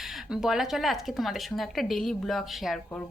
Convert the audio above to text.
বলা চলে আজকে তোমাদের সঙ্গে একটা daily blog share করব।